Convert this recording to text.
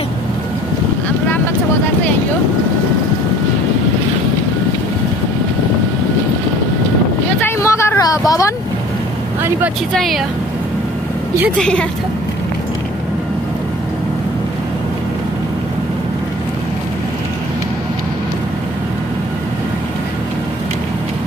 हाम्रो रामबादशाह बजार चाहिँ यहीँ हो। यो चाहिँ मगर भवन, अनि पछि चाहिँ यो चाहिँ यहाँ छ।